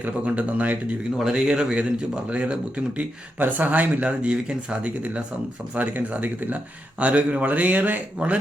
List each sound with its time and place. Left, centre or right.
0.0 s speech: right
1.2 s a man's voice: centre
3.3 s speech: right
5.7 s speech: right